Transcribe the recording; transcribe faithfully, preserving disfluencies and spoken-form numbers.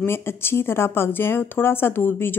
में अच्छी तरह पक जाए और थोड़ा सा दूध भी जो।